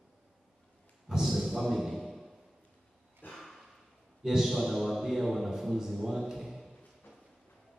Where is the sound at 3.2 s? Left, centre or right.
Left.